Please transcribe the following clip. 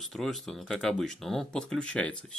Устройство, ну, как обычно, но он подключается.